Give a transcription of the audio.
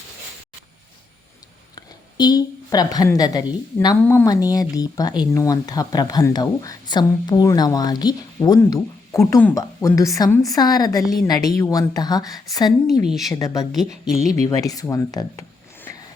ಈ ಪ್ರಬಂಧದಲ್ಲಿ ನಮ್ಮ ಮನೆಯ ದೀಪ ಎನ್ನುವಂತಹ ಪ್ರಬಂಧವು ಸಂಪೂರ್ಣವಾಗಿ ಒಂದು ಕುಟುಂಬ, ಒಂದು ಸಂಸಾರದಲ್ಲಿ ನಡೆಯುವಂತಹ ಸನ್ನಿವೇಶದ ಬಗ್ಗೆ ಇಲ್ಲಿ ವಿವರಿಸುವಂಥದ್ದು.